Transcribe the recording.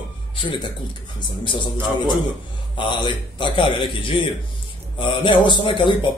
Širite kutke, mislim sam malo čudno, ali takav je neki džir. Ne, ovo su neka lipa.